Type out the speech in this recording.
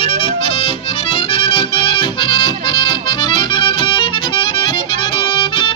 (no speech)